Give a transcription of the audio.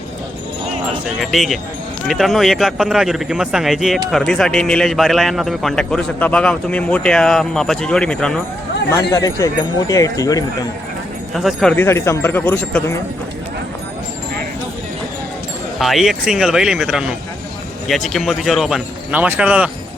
असं आहे का? ठीक आहे मित्रांनो, 1,15,000 रुपये किंमत सांगायची. एक खरेदीसाठी निलेश बारेला यांना तुम्ही कॉन्टॅक्ट करू शकता. बघा तुम्ही, मोठ्या मापाची जोडी मित्रांनो, माणसापेक्षा एकदम मोठी हाईटची जोडी मित्रांनो. तसंच खरेदीसाठी संपर्क करू शकता तुम्ही. हाही एक सिंगल बैल आहे मित्रांनो, याची किंमत विचारू आपण. नमस्कार दादा.